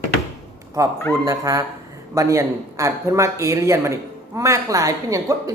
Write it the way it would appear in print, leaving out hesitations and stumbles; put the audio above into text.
ขอบคุณนะคะบาเนียนอาจเพิ่นมักเอเลียนมานี่มากหลายเป็นอย่างคนเป็น